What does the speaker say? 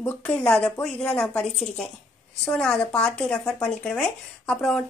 Book இல்லாதப்போ இதில் நான் படிச்சிருக்கேன். ஸோ நான் அதை பார்த்து ரெஃபர் பண்ணிக்கிடுவேன். அப்புறம்.